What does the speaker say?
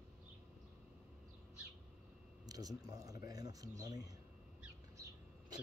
It doesn't matter about anything, money.